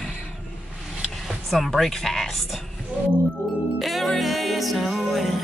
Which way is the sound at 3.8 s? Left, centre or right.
Centre.